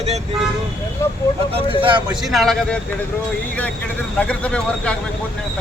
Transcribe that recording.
ಅಂತ ಹೇಳಿದ್ರು, ಮತ್ತೊಂದು ದಿವಸ ಮಷೀನ್ ಹಾಳಾಗದೆ ಅಂತ ಹೇಳಿದ್ರು. ಈಗ ಕೇಳಿದ್ರೆ ನಗರಸಭೆ ವರ್ಕ್ ಆಗಬೇಕು ಅಂತ ಹೇಳ್ತಾರೆ.